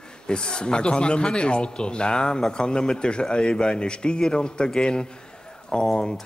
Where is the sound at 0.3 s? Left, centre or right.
Left.